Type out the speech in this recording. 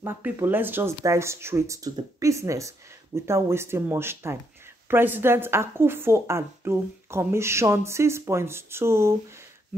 My people, let's just dive straight to the business without wasting much time. President Akufo-Addo commissioned 6.2